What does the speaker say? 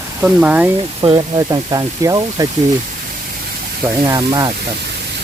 ต้นไม้เฟิร์นอะไรต่างๆเขียวขจี สวยงามมากครับ